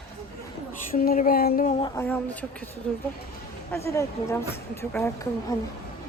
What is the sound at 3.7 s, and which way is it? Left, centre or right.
A woman's voice, centre.